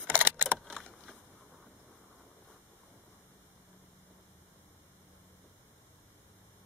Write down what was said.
(no speech)